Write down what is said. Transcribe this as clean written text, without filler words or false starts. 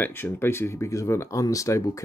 Basically because of an unstable